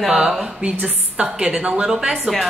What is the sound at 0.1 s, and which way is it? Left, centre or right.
Speech, centre.